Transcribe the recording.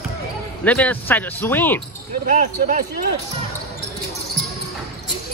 那边赛的 swing。 Good pass, good pass, shoot.